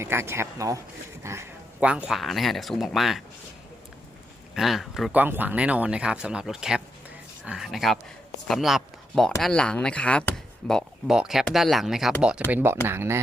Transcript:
Mega Cab เนาะ กว้างขวางนะฮะเดี๋ยวซูมออกมา รถกว้างขวางแน่นอนนะครับสำหรับรถ cab นะครับสำหรับเบาะด้านหลังนะครับเบาะ cab ด้านหลังนะครับ เบาะจะเป็นเบาะหนังนะ